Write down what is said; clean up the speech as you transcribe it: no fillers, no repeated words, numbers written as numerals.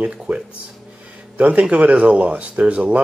It quits. Don't think of it as a loss. There's a lot.